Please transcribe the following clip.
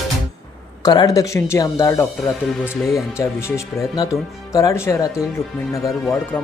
कराड दक्षिणचे आमदार डॉक्टर अतुल भोसले यांच्या विशेष प्रयत्नातून कराड शहरातील रुक्मिणीनगर वॉर्ड.